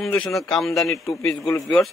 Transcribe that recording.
সুন্দর সুন্দর কামদানির টু পিসগুলো ভিউয়ার্স।